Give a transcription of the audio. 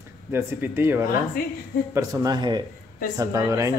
Del Cipitillo, ¿verdad? Ah, sí. Personaje salvadoreño.